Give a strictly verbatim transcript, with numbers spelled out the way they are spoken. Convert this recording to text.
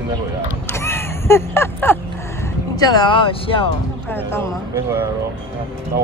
再回来。你讲的好好笑哦，拍得到吗？别回来喽。